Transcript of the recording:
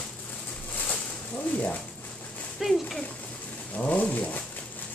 Oh yeah. Bunker. Oh yeah.